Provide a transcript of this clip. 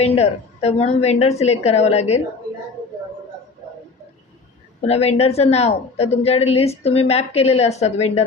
Vendor, तर म्हणून vendor select करावं लागेल. पुन्हा वेंडरचं नाव, तर तुमच्याकडे लिस्ट तुम्ही मॅप केलेलं असतात वेंडर.